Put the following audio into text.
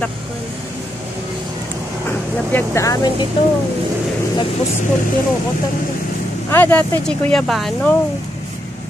Dakkel. Nabiyag da amin dito. Nagpuskol ti ruotan. Ah, dati di Guyabano.